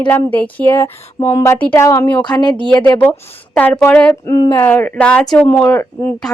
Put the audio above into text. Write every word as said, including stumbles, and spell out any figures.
নিলাম, দেখিয়ে মোমবাতিটাও আমি ওখানে দিয়ে দেব। তারপরে রাজ ও মোর।